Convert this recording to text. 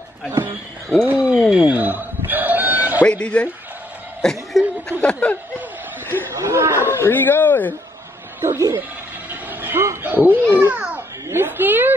Ooh. Wait, DJ. Where you going? Go get it. Ooh. You scared?